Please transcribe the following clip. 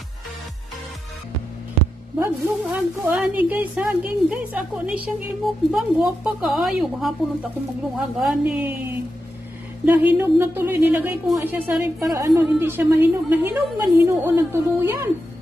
Maglungag ko ani guys, saging guys. Ako ni siyang imukbang. Gwapa kaayo. Gahapon unta ko maglungag ani. Nahinog na tuloy. Nilagay ko nga siya sa ref para ano, hindi siya mahinog. Nahinog man hinuon ng tuluyan.